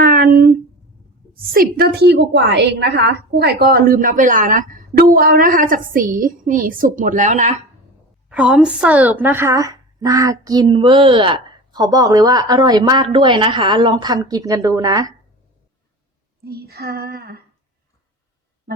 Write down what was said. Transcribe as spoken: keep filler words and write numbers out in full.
ณ สิบนาทีกว่าๆเองนะคะครูไก่ก็ลืมนับเวลานะ ดูเอานะคะจากสีนี่สุกหมดแล้วนะ พร้อมเสิร์ฟนะคะ น่ากินเวอร์อะขอบอกเลยว่าอร่อยมากด้วยนะคะ ลองทำกินกันดูนะ นี่ค่ะ